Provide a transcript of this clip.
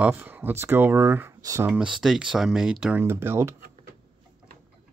Let's go over some mistakes I made during the build.